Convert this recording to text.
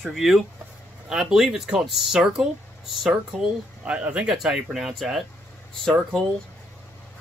Review. I believe it's called Cirkul. Cirkul. I think that's how you pronounce that. Cirkul.